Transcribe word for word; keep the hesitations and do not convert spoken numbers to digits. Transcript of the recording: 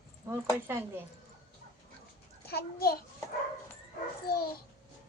মোর কই শাক দে।